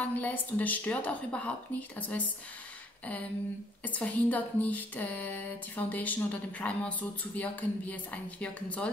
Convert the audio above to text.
Lässt und es stört auch überhaupt nicht. Also es verhindert nicht, die Foundation oder den Primer so zu wirken, wie es eigentlich wirken soll.